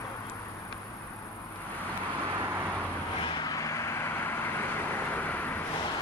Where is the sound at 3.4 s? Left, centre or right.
Left.